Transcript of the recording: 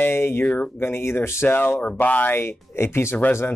You're going to either sell or buy a piece of residential